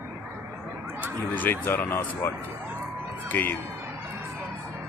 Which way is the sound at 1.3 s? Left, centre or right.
Left.